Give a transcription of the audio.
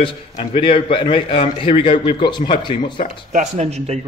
And video, but anyway, here we go. We've got some HyperClean. What's that? That's an engine